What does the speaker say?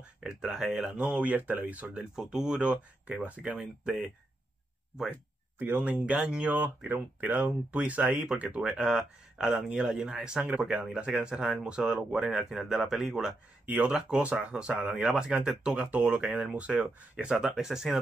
El traje de la novia, el televisor del futuro, que básicamente, pues, tira un engaño, tira un twist ahí, porque tú ves a Daniela llena de sangre, porque Daniela se queda encerrada en el Museo de los Warren al final de la película, y otras cosas. O sea, Daniela básicamente toca todo lo que hay en el museo, y esa escena.